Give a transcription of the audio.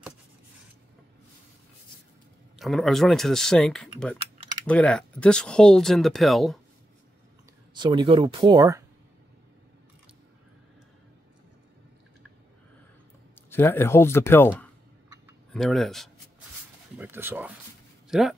I was running to the sink, but look at that. This holds in the pill. So when you go to pour, see that? It holds the pill. And there it is. Wipe this off. See that?